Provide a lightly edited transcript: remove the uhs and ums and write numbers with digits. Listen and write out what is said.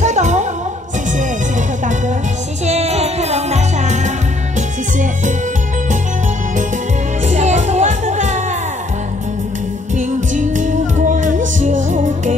柯董，谢谢谢谢柯大哥，谢谢柯董大赏，谢谢，谢谢国王哥哥。冰酒关小。